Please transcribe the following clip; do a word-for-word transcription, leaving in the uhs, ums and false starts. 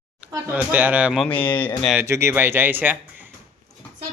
અત્યારે મમ્મી અને જુગીભાઈ જાય છે.